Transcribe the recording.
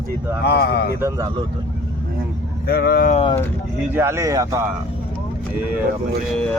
इथं आकस्मिक निधन झालं होतं. तर हे जे आले आता हे म्हणजे.